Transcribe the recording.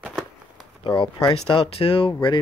They're all priced out too, ready